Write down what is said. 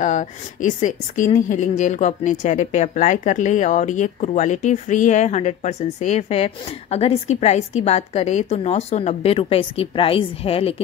इस skin healing jail को अपने चेहरे पे अप्लाई कर ले। और ये क्रुएलिटी फ्री है, 100% सेफ है। अगर इसकी प्राइस की बात करें तो 990 रुपये इसकी प्राइस है, लेकिन।